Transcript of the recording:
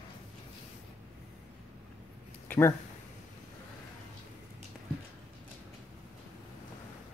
Come here.